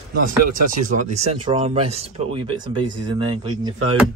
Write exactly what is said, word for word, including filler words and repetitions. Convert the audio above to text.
Nice little touches like the centre armrest, put all your bits and pieces in there, including your phone.